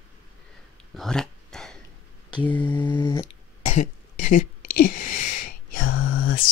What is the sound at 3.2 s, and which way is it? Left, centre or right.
Throat clearing, left.